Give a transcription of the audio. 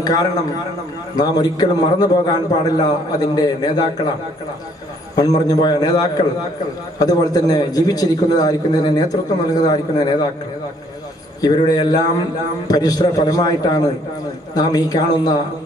കാരണം നാം ഒരിക്കലും മറന്നു പോകാൻ പാടില്ല അതിന്റെ നേതാക്കളാണ്. മൺമറഞ്ഞു പോയ നേതാക്കൾ, അതുപോലെ തന്നെ ജീവിച്ചിരിക്കുന്നതായിരിക്കുന്നതിന് നേതൃത്വം നൽകുന്നതായിരിക്കുന്ന നേതാക്കൾ, ഇവരുടെ എല്ലാം പരിശ്രമ ഫലമായിട്ടാണ് നാം ഈ കാണുന്ന.